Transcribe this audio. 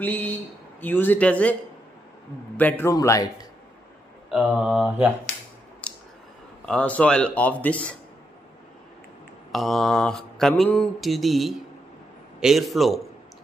Use it as a bedroom light. Yeah. So I'll off this. Coming to the airflow.